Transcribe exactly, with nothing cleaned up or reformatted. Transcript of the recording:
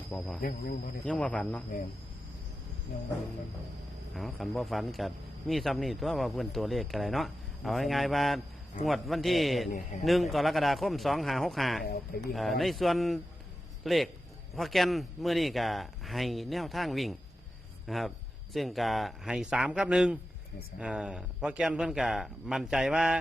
บ่พอ ยังยังบ่ได้ ยังบ่ฝันเนาะ แม่นยังบ่ได้ฝัน เอาคันบ่ฝันก็มีซ้ำนี่ตัวว่าเพื่อนตัวเลขก็ได้เนาะเอาง่ายๆว่างวดวันที่หนึ่งกรกฎาคมสองห้าหกห้า เอาไปวิ่ง เอ่อในส่วนเลขพ่อแก่นเมื่อนี้ก็ให้แนวทางวิ่งนะครับ ซึ่งก็ให้สามกับหนึ่งอ่าพ่อแก่นเพิ่นก็มั่นใจว่า